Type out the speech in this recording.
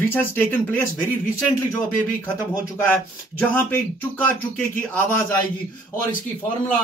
Which has taken place very recently, जो अभी अभी खत्म हो चुका है, जहां पे चुक्का चुक्के की आवाज आएगी और इसकी फॉर्मूला।